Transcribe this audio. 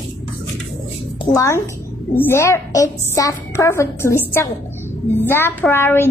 Plunk! There it sat perfectly still. The prairie.